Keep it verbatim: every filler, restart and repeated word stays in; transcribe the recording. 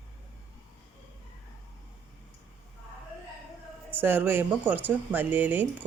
Serve ചെയ്യുമ്പോൾ കുറച്ച് മല്ലിയിലയും.